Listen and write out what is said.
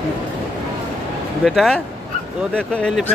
बेटा वो देखो एलिफेंट।